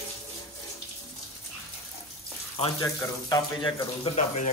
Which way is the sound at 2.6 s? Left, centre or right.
Centre.